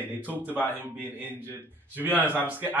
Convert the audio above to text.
They talked about him being injured. To be honest, I'm scared.